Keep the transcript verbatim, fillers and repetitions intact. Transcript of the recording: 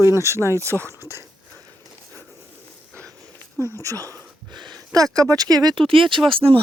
І починають сохнути. Ну, нічого. Так, кабачки, ви тут є чи вас нема?